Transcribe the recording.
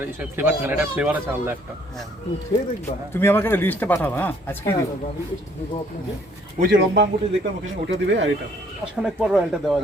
Flavour থাকে না, এটা ফ্লেভার আছে আলাদা একটা। তুমি খেয়ে দেখবা। তুমি আমাকে একটা লিস্টটা পাঠাবো, হ্যাঁ, আজকেই দিও। হ্যাঁ দাদা, আমি লিস্ট দেবো আপনাকে। ওই যে লম্বা আঙ্গুরটা দেখলাম ওখানে, ওটা দিবে আর এটা। মাসখানেক পর রয়্যালটা দেওয়া।